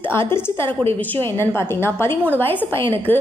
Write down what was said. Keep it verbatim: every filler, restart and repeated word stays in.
அதிர்ச்சி தரக்கூடிய விஷயம் என்னன்னு பார்த்தீங்கன்னா, பதிமூணு வயசு பையனுக்கு.